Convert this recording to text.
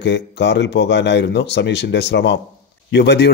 കാറിൽ പോകാനായിരുന്നു സമീഷിന്റെ ശ്രമം. യുവതിയുടെ